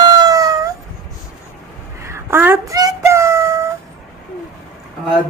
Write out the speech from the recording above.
Adrita.